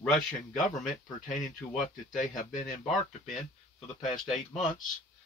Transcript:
Russian government pertaining to what that they have been embarked upon for the past 8 months.